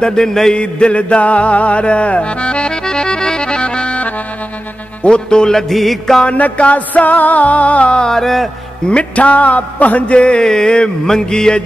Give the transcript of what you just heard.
ڏنئي دلدار، او تو لڌي ڪان ڪا سار، مٺا پنهنجي منگيءَ۔